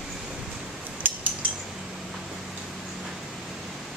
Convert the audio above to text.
(no speech)